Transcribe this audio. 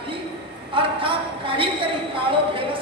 अर्थात काहीतरी काळं भेरं.